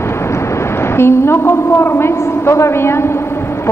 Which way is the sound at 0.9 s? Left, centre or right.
Left.